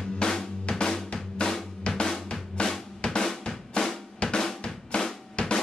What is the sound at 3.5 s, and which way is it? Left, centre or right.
Drum, centre.